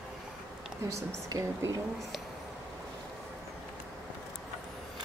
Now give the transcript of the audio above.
There's some scarab beetles.